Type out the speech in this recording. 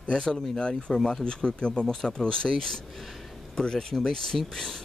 Essa luminária em formato de escorpião para mostrar para vocês. Projetinho bem simples.